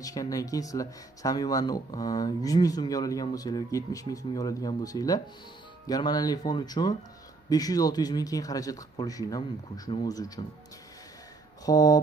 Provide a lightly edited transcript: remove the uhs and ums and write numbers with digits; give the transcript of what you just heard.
Ichgandan keyin sizlar Samivanni 100 000 so'mga oladigan bo'lsanglar yoki 70 000 so'mga oladigan bo'lsanglar, gormonal fon uchun 500-600 ming keyin xarajat qilib qolishinglar mumkin shuni o'zi uchun. Xo'p.